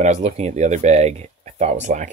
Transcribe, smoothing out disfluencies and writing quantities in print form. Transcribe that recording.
When I was looking at the other bag, I thought was lacking.